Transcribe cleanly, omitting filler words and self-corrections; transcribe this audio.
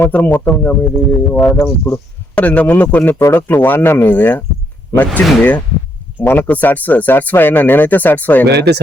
సంవత్సరం మొత్తం ఇంకా ఇది వాడదాం. ఇప్పుడు ఇంతకుముందు కొన్ని ప్రోడక్ట్లు వాడినాం, ఇవి నచ్చింది మనకు, సాటిస్ఫై అయినా, నేనైతే సాటిస్ఫై అయినా. మీరైతే.